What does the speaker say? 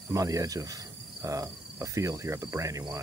I'm on the edge of a field here up at Brandywine.